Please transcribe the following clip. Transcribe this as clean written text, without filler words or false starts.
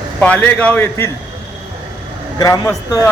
पालेगाव येथील ग्रामस्थ.